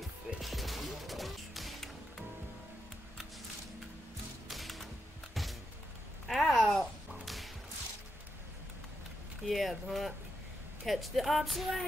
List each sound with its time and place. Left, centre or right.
0.4 s music: centre
4.5 s music: centre
6.2 s a sound: centre
9.4 s speech: centre